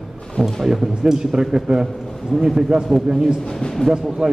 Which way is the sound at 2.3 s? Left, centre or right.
Centre.